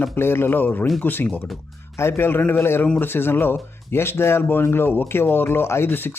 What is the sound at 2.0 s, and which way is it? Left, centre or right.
Speech, left.